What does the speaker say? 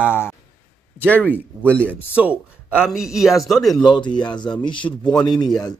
Jerry Williams. So he has done a lot. He has issued warning. He has